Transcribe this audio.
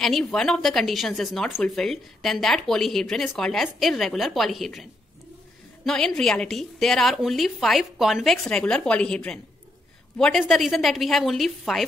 Any one of the conditions is not fulfilled, then that polyhedron is called as irregular polyhedron. Now in reality, there are only 5 convex regular polyhedron. What is the reason that we have only 5